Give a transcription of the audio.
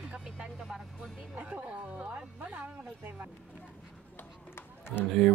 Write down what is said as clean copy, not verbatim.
Kapitan ka barko din. Ay, oo. Ba namin magaltay. And here.